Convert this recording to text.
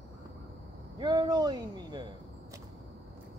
You're annoying me now.